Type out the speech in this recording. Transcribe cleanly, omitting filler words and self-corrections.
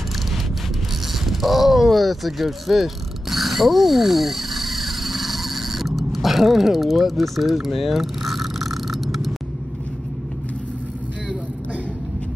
Oh, that's a good fish. Oh, I don't know what this is, man. Dude.